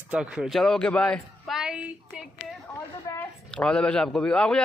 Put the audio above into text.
चलो okay bye. Bye, take care, all the best. All the best आपको भी। आपको।